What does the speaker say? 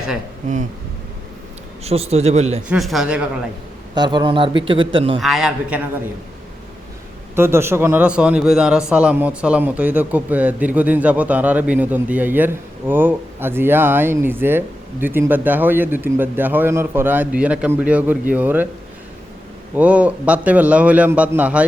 আছে। সুস্থ অই যাইবল্লাই। সুস্থ অই যাইবল্লাই। তারপর অনে আর ভিক্ষা গইত্তেন নয়? আঁই আর ভিক্ষা ন গরি। তো দর্শক অনরা চঅন, ইবা আঁরার সালামত, সালামত অইয়ে দে খুব দীর্ঘদিন যাবত আঁরারে বিনোদন দি আইয়ের। ও আজিয়া আঁই নিজে দুই তিনবার দেহা অইয়ে, দুই তিনবার দেহা অইয়নর পরে আঁই দুইয়ান এক্কান ভিডিও গরি গিয়ে ওরে। ও ভাত হাইবাল্লা হইলাম, ভাত ন হাই।